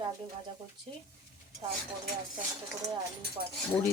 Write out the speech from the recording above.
আগে ভাজা করছি, তারপরে আস্তে আস্তে করে আলু, পাঁচফোড়ন। বড়ি।